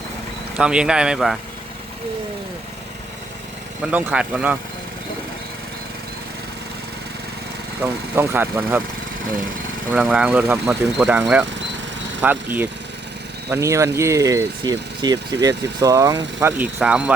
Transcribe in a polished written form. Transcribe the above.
ทำเองได้ไหมป่า มันต้องขัดก่อนเนาะ ต้องขัดก่อนครับ นี่กำลังล้างรถครับ มาถึงโกดังแล้ว พักอีก วันนี้วันที่ 10 10 11 12 พักอีก 3 วัน